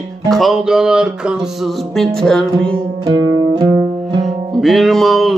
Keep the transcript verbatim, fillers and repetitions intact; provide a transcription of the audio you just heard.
Kavgalar kansız biter mi? Bir.